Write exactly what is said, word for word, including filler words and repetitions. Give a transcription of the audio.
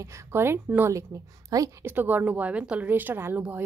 Current नलेख्ने है। यस्तो गर्नुभयो भने तल रेजिस्टर हाल्नुभयो।